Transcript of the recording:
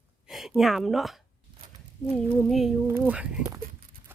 ยามเนาะ มีอยู่ มีอยู่